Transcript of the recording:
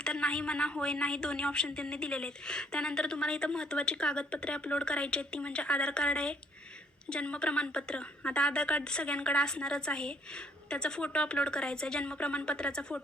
तर नाही म्हणा, होय, नाही, दोन्ही ऑप्शन त्यांनी दिलेले आहेत. त्यानंतर तुम्हाला इथं महत्त्वाची कागदपत्रे अपलोड करायची आहेत, ती म्हणजे आधार कार्ड आहे, जन्म प्रमाणपत्र. आता आधार कार्ड सगळ्यांकडे असणारच आहे, त्याचा फोटो अपलोड करायचा आहे, जन्म प्रमाणपत्राचा फोटो.